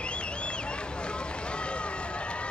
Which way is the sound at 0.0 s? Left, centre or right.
Left.